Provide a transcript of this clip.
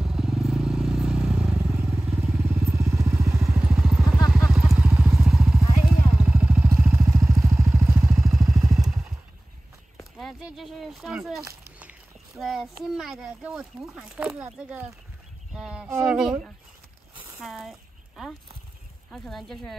哎呀，这就是上次新买的跟我同款车子的这个兄弟啊，他可能就是。